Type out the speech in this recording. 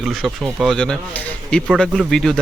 এগুলো সবসময় পাওয়া যায় না। এই প্রোডাক্টগুলো ভিডিও।